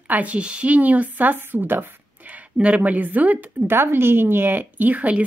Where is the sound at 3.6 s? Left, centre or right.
Right.